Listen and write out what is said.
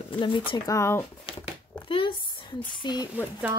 Let me take out this and see what